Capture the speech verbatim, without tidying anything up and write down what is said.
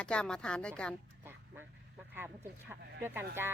จ้ามาทานด้วยกัน จ้ะมามาค่ะมากินข้าวด้วยกันจ้า。